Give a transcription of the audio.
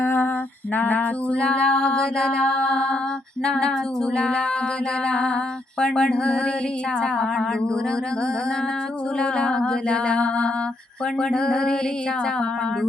नाचू लागला, नाचू लागला, पंढरीचा पांडुरंग नाचू लागला, पंढरीचा.